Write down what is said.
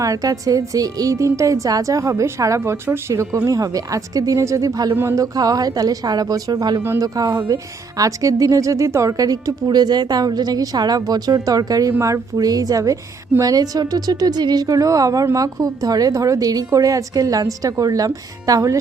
মার কাছে যে এই দিনটায় যা যা হবে সারা বছর সেরকমই হবে। আজকের দিনে যদি ভালো মন্দ খাওয়া হয় তাহলে সারা বছর ভালো মন্দ খাওয়া হবে। আজকের দিনে যদি তরকারি একটু পুড়ে যায় তাহলে নাকি সারা বছর তরকারি মার পুড়েই যাবে। মানে ছোট ছোট জিনিসগুলো আমার মা খুব ধরে। ধরো দেরি করে আজকের লাঞ্চটা করলাম, তাহলে।